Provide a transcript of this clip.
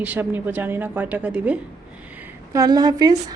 হিসাব নিব, জানি না কয় টাকা দিবে। তো আল্লাহ হাফিজ।